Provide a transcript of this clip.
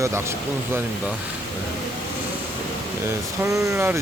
낚시꾼 수산입니다. 네. 예, 설날이.